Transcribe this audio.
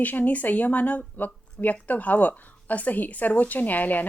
न्यायाधीशांनी संयमानं व्यक्त व्हावं, असंही सर्वोच्च न्यायालयानं.